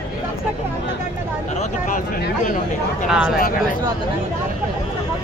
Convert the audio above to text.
చక్కటి అండదండలు అందించారు.